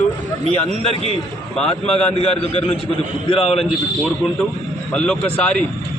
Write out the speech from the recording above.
మీ అందరికీ మహాత్మా గాంధీ గారి దగ్గర నుంచి కొద్దిగా బుద్ధి రావాలని చెప్పి కోరుకుంటూ మళ్ళొక్కసారి.